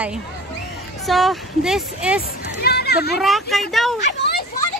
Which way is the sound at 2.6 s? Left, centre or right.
Left.